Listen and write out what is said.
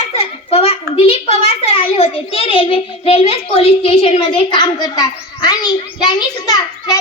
Dilip Pawar sir आले होते. ते रेल्वे पोलीस स्टेशनमध्ये काम करतात आणि त्यांनी सुद्धा त्या.